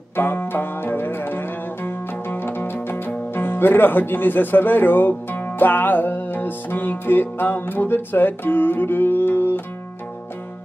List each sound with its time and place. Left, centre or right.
0.1 s music: left
3.3 s speech: left